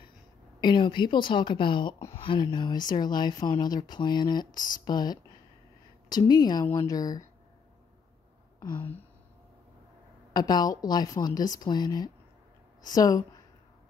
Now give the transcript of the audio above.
You know, people talk about, I don't know, is there life on other planets? But to me, I wonder about life on this planet. So,